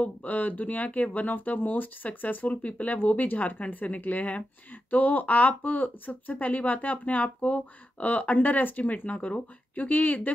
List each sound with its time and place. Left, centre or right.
0.0 s speech: left